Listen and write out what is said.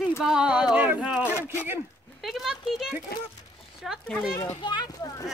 Ball. Oh, no. Get him, Keegan. Pick him up, Keegan. Pick him up. Drop the Here we go.